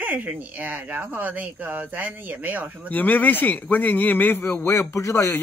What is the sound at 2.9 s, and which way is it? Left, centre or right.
A man's voice, left.